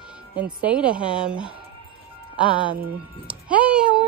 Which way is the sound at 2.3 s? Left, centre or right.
Left.